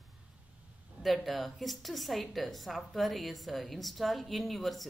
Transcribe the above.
That HistCite software is installed in your